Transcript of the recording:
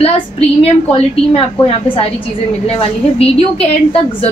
Plus premium quality में आपको यहाँ पे सारी चीजें मिलने वाली है। वीडियो के एंड तक।